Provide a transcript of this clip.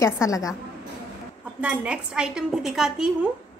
कैसा लगा। अपना नेक्स्ट आइटम भी दिखाती हूँ।